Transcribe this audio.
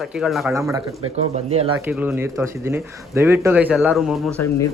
ಹಕ್ಕಿಗಳನ್ನ ಕಳ್ಳ ಮಾಡಕ್ಕೆ ಹಾಕ್ಬೇಕು. ಬಂದು ಎಲ್ಲ ಹಕ್ಕಿಗಳು ನೀರು ತೋರಿಸಿದ್ದೀನಿ. ದಯವಿಟ್ಟು ಗೈಸ್, ಎಲ್ಲರೂ ಮೂರು ಮೂರು ಸಲ ನೀರು.